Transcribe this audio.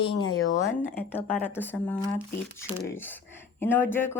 Ngayon, ito para to sa mga teachers. In order ko